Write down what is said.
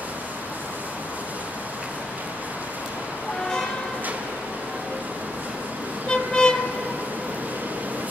(no speech)